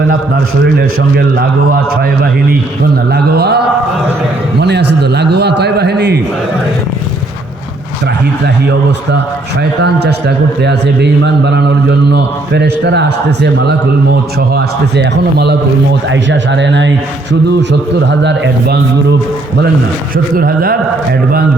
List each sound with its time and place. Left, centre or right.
0.8 s a man's voice: right
3.1 s a man's voice: right
9.8 s a man's voice: right
20.3 s a man's voice: right